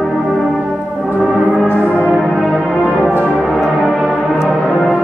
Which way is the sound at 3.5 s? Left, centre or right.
Centre.